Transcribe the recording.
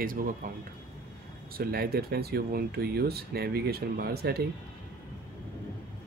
Facebook account. So like that friends, you want to use navigation bar setting.